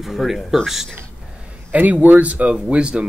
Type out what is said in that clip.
Heard it first. Any words of wisdom